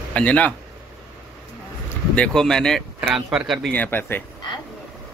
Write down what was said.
अंजना देखो, मैंने ट्रांसफर कर दिए हैं पैसे।